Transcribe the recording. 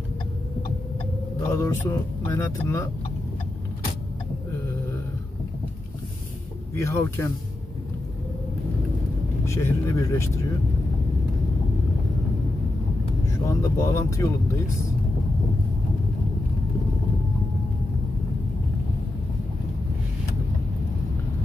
Daha doğrusu Manhattan'la Weehawken şehrini birleştiriyor. Şu anda bağlantı yolundayız.